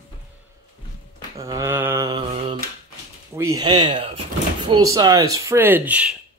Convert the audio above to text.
We have full-size fridge.